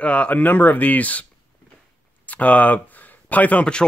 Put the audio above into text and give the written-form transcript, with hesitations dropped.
A number of these Python Patrol